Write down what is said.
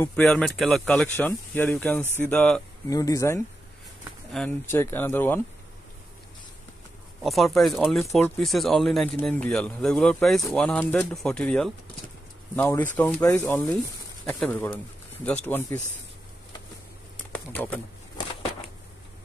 Prayer mat collection. Here you can see the new design and check another one. Offer price only 4 pieces, only 99 riyal. Regular price 140 riyal. Now discount price only, একটা বের করেন, just one piece open.